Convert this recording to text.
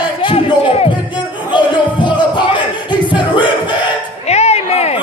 Ask you your opinion or your thought about it. He said, repent. Amen.